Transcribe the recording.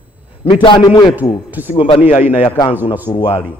Mitaani mwetu tusigombanie aina ya kanzu na suruali.